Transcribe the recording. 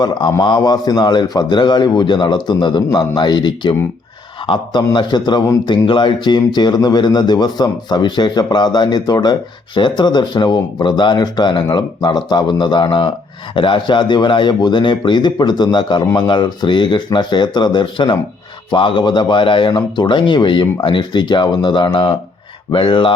അമാവാസി നാളിൽ ഭദ്രകാളി പൂജ നടത്തുന്നതും നന്നായിരിക്കും. അത്തം നക്ഷത്രവും തിങ്കളാഴ്ചയും ചേർന്ന് വരുന്ന ദിവസം സവിശേഷ പ്രാധാന്യത്തോടെ ക്ഷേത്രദർശനവും വ്രതാനുഷ്ഠാനങ്ങളും നടത്താവുന്നതാണ്. രാശാധിപനായ ബുധനെ പ്രീതിപ്പെടുത്തുന്ന കർമ്മങ്ങൾ, ശ്രീകൃഷ്ണ ക്ഷേത്ര ദർശനം, ഭാഗവത പാരായണം തുടങ്ങിയവയും അനുഷ്ഠിക്കാവുന്നതാണ്. വെള്ള,